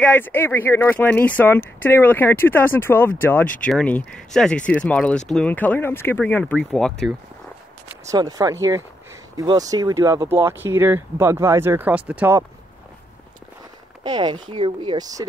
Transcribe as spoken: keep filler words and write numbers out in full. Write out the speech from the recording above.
Guys, Avery here at Northland Nissan. Today we're looking at our two thousand twelve Dodge Journey. So as you can see, this model is blue in color, and I'm just gonna bring you on a brief walkthrough. So on the front here, you will see we do have a block heater, bug visor across the top. And here we are sitting.